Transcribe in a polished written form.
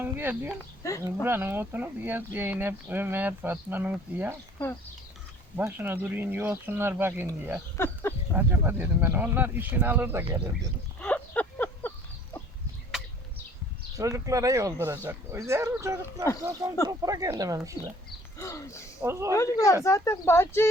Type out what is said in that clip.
Geliyorsun buranın otunu diye Zeynep, Ömer, Fatma Nur diye. Başına durayım yolsunlar bakın diye. Acaba dedim ben onlar işini alır da gelir dedim. Çocuklara yolduracak. O zerre çocuklar zaten toprak ellememişler. O zaman Çocuklar zaten bahçe.